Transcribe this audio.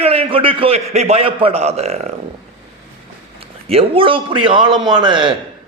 கொடுக்கும், நீ பயப்படாத. எவ்வளவு பெரிய ஆழமான.